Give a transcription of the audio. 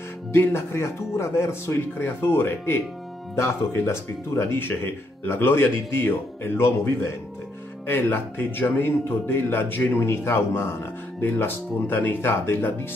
della creatura verso il creatore e, dato che la scrittura dice che la gloria di Dio è l'uomo vivente, è l'atteggiamento della genuinità umana, della spontaneità, della